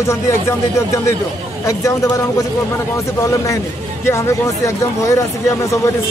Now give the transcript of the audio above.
Exam ଦେଇଦିଅ, exam ଦେଇଦିଅ। Exam ଦେବାରେ ଆମକୁ ମାନେ କୌଣସି ପ୍ରୋବ୍ଲେମ୍ ନାହିଁ କି ଆମେ କୌଣସି ଏକ୍ଜାମ୍ ଭୟରେ ଆସିକି ଆମେ ସବୁ ଏଠି।